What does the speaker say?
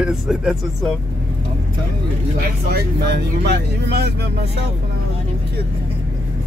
That's what's up. I'm telling you, he likes fighting, man. He reminds me of myself when I was a little kid.